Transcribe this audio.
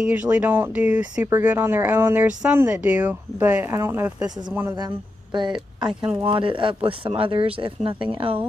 Usually don't do super good on their own. There's some that do, but I don't know if this is one of them. But I can laud it up with some others if nothing else.